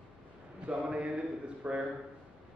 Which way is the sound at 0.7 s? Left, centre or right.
Right.